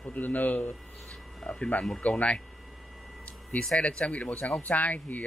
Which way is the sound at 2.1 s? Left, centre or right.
Left.